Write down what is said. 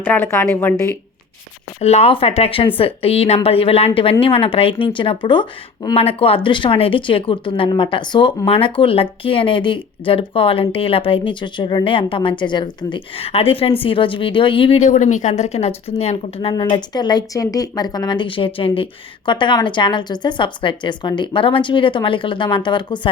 మంత్రాలు కానివ్వండి, law of attractions, ఈ నంబర్, ఇలాంటివన్నీ మనం ప్రయత్నించినప్పుడు మనకు అదృష్టం అనేది చేకూరుతుందన్నమాట. సో మనకు లక్కీ అనేది జరుపుకోవాలంటే ఇలా ప్రయత్నించి చూడండి, అంతా మంచిగా జరుగుతుంది. అది ఫ్రెండ్స్ ఈరోజు వీడియో. ఈ వీడియో కూడా మీకు అందరికీ నచ్చుతుంది అనుకుంటున్నాను. నచ్చితే లైక్ చేయండి, మరి కొంతమందికి షేర్ చేయండి. కొత్తగా మన ఛానల్ చూస్తే సబ్స్క్రైబ్ చేసుకోండి. మరో మంచి వీడియోతో మళ్ళీ కలుద్దాం. అంతవరకు.